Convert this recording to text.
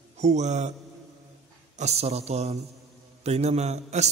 هو السرطان، بينما.